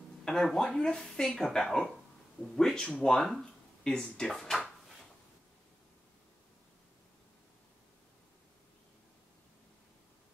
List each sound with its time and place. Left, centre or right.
0.2 s speech: centre